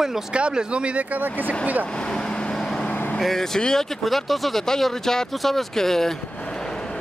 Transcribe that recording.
En los cables, ¿no, mi década? ¿Qué se cuida? Sí, hay que cuidar todos esos detalles, Richard. Tú sabes que